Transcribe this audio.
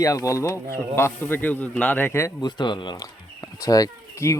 আর বলবো, বাস্তবে কেউ যদি না দেখে বুঝতে পারবে না। আচ্ছা, কি?